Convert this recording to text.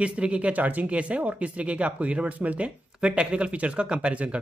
किस तरीके के चार्जिंग केस है और किस तरीके के आपको ईयरबड्स मिलते हैं, फिर टेक्निकल फीचर्स का कंपैरिजन करते हैं।